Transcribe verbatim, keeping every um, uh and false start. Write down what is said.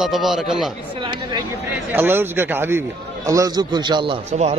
تبارك الله. الله يرزقك يا حبيبي، الله يرزقكم ان شاء الله. صباح.